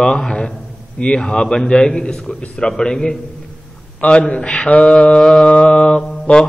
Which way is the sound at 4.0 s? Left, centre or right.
Left.